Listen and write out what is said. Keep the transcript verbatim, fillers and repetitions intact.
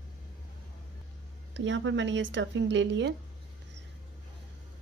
तो यहाँ पर मैंने ये स्टफिंग ले ली है।